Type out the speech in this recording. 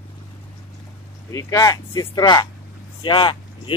Река Сестра, вся.